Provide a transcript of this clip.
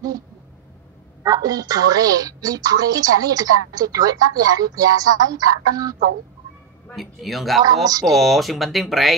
Nah, libure iki jane ya dikasih duit, tapi hari biasa iki gak tentu. Ya enggak Orang apa-apa, sing penting prei.